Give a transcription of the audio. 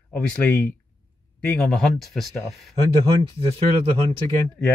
Obviously, being on the hunt for stuff. And the hunt, the thrill of the hunt again.